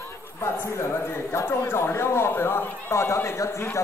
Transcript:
Npaj txhij lawm no ces cov rooj zaum liab vog pem no tos cov niam cov txiv cov.